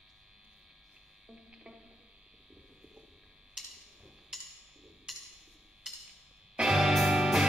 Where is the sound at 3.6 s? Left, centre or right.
Centre.